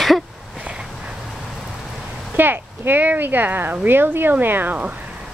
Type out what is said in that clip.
Okay, here we go. Real deal now.